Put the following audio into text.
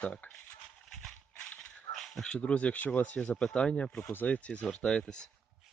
так. Так що, друзі, якщо у вас є запитання, пропозиції, звертайтесь.